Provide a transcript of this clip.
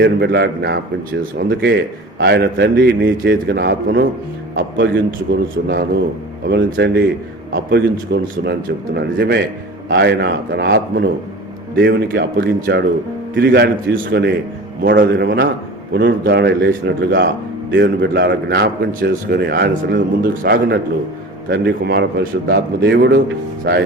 దేవుని బిడ్డలారా జ్ఞాపకం చేసుకో. అందుకే ఆయన తండ్రి నీ చేతికి నా ఆత్మను అప్పగించుకొనుచున్నాను. గమనించండి, అప్పగించుకొనుచున్నాను చెప్తున్నాను. నిజమే, ఆయన తన ఆత్మను దేవునికి అప్పగించాడు. తిరిగి ఆయన తీసుకొని మూడో దినమున పునరుద్ధారణ లేచినట్లుగా దేవుని బిడ్డలారా జ్ఞాపకం చేసుకొని ఆయన సన్నిధి ముందుకు సాగినట్లు తండ్రి, కుమార, పరిశుద్ధాత్మ దేవుడు సాయం.